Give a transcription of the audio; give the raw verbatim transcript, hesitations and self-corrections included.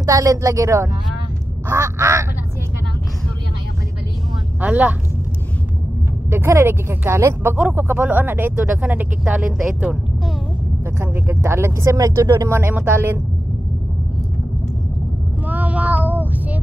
Talent lagi ron. Ah, Ah, ah. Pa na siya kanang istorya nga iyang balibalihon. Ala. Daghan na kay kag talent. Bag-o ko kabalo ana da ito, daghan na kag talent da ito. Mm. Daghan kay kag talent. Kinsa man nagtudo nimo na imong talent? Mama o si.